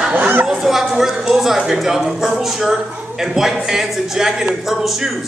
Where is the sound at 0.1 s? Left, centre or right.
Right.